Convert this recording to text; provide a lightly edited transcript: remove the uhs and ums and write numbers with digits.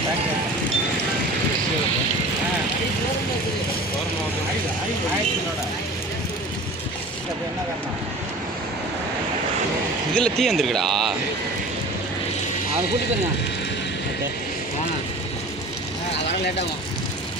இதில் தீ வந்துருக்குடா. அவனை கூட்டி போயிருங்க. ஆ, வர லேட்டாகும்.